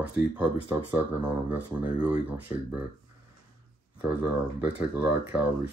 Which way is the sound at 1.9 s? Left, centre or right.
Centre.